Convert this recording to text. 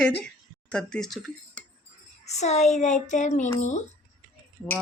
ఏది? తీసి చూపి. సో ఇదైతే మినీ.